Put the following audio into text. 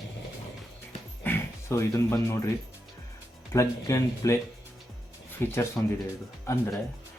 So ಇದನ್ನು ಬಂದು ನೋಡ್ರಿ, plug and play features ಹೊಂದಿದೆ ಇದು. ಅಂದರೆ.